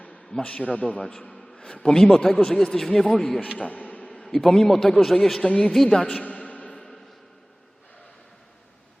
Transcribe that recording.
Masz się radować. Pomimo tego, że jesteś w niewoli jeszcze. I pomimo tego, że jeszcze nie widać.